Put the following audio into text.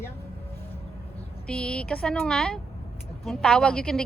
Ti kasano nga? Yung tawag you can.